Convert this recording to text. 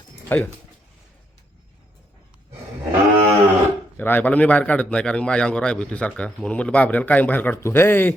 आहे का? रायबाला मी बाहेर काढत नाही, कारण माझ्या अंगावर रायबा येतोय सारखा, म्हणून म्हटलं बाबऱ्याला कायम बाहेर काढतो. हे.